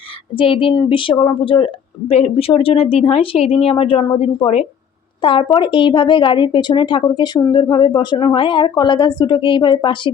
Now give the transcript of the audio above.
যেই দিন বিশ্বকর্মা পুজোর বিসর্জনের দিন হয় সেই দিনই আমার জন্মদিন পড়ে। তারপর এইভাবে গাড়ির পেছনে ঠাকুরকে সুন্দরভাবে বসানো হয় আর কলা গাছ দুটোকে এইভাবে পাশে।